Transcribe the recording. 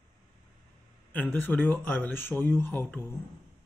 In this video, I will show you how to